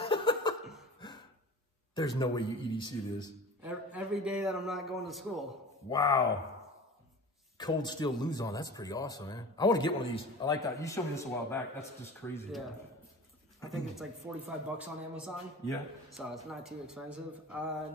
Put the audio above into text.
There's no way you EDC this. Every day that I'm not going to school. Wow. Cold Steel Luzon. That's pretty awesome, man. I want to get one of these. I like that. You showed me this a while back. That's just crazy. Yeah. I think it's like 45 bucks on Amazon. Yeah. So it's not too expensive.